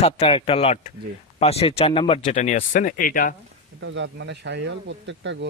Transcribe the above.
7টার একটা লট। জি। পাশে 4 নাম্বার যেটা নিয়ে আসছেন এইটা এটা জাত মানে শাহিওয়াল, প্রত্যেকটা।